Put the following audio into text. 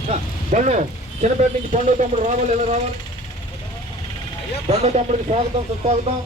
బండు చిన్నపేట నుంచి పండు తమ్ముడు రావాలి, ఎలా రావాలి? బండు తమ్ముడికి స్వాగతం, సుస్వాగతం.